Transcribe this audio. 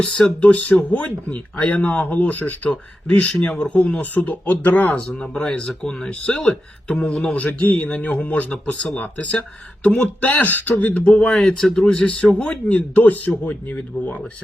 До сьогодні, а я наголошую, що рішення Верховного суду одразу набирає законної сили, тому воно вже діє і на нього можна посилатися. Тому те, що відбувається, друзі, сьогодні, до сьогодні відбувалося.